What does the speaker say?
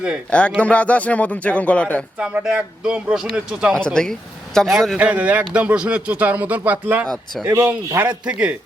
একদম রাজহাঁসের মতন চেকন গলাটা। চামড়াটা একদম রসুনের চোচা মতন। আচ্ছা দেখি চামচা। একদম রসুনের চোচার মতন পাতলা। আচ্ছা। এবং ঘাড়ের থেকে।